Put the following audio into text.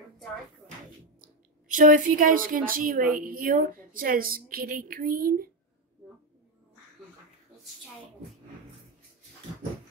Dark light. So if you guys can see right here, it says Kitty Queen. No. Let's try it.